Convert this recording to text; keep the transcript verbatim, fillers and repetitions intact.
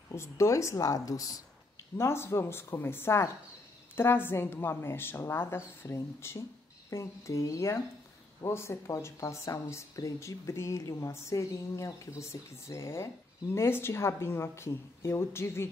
Os dois lados. Nós vamos começar trazendo uma mecha lá da frente, penteia. Você pode passar um spray de brilho, uma cerinha, o que você quiser. Neste rabinho aqui, eu dividi.